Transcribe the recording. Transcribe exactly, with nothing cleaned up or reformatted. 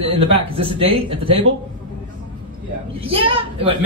In the back, is this a date at the table? Yeah. Yeah. Wait,